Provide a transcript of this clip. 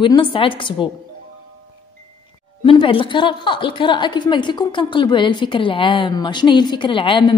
النص عاد كتبوا. من بعد القراءة كيف ما قلت لكم كنقلبوا على الفكرة العامة. شنو هي الفكرة العامة؟